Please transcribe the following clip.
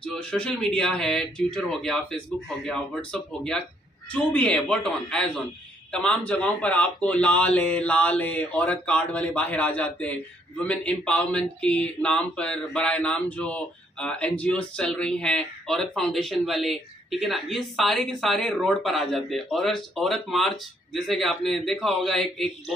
जो social media है, Twitter हो गया, फेसबुक हो गया, व्हाट्सअप हो गया, जो भी है, what on as on, तमाम जगहों पर आपको लाल है लाल है, औरत कार्ड वाले बाहर आ जाते हैं। वुमेन एम्पावरमेंट की नाम पर बराए नाम जो NGOs चल रही हैं, औरत फाउंडेशन वाले, ठीक है ना, ये सारे के सारे रोड पर आ जाते हैं। औरत मार्च, जैसे कि आपने देखा होगा, एक।